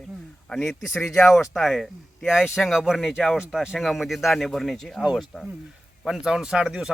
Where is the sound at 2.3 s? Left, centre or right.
Centre.